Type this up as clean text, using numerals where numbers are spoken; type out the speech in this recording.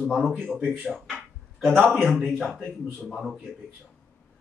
मुसलमानों की अपेक्षा हो। कदापि हम नहीं चाहते कि मुसलमानों की अपेक्षा हो।